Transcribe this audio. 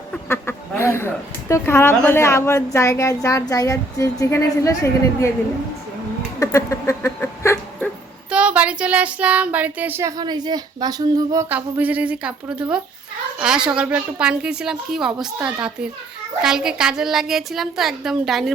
তো খারাপ বলে আবার জায়গায় যার জায়গা যেখানে ছিল সেখানে দিয়ে দিল। তো বাড়ি চলে আসলাম। বাড়িতে এসে এখন এই যে বাসন ধুবো, কাপড় ভিজে রেখেছি, কাপড় ধুবো। আর সকালবেলা একটু পান খেয়েছিলাম, কি অবস্থা দাঁতের। কালকে কাজে লাগিয়েছিলাম তো একদম ডাইনির।